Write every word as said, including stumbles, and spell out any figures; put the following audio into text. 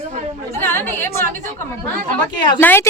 नाही.